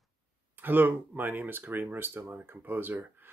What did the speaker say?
Hello, my name is Kareem Roustom. I'm a composer.